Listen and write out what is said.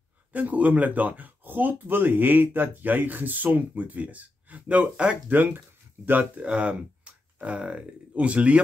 Dink 'n oomblik daaraan. God wil hê dat jy gesond moet wees. Nou ek dink dat ons leef